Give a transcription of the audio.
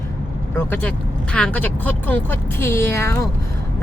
รถก็จะทางก็จะคดคงคดเคี้ยว